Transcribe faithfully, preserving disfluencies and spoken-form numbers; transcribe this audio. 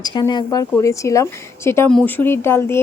মাঝখানে একবার করেছিলাম, সেটা মুসুরির ডাল দিয়ে।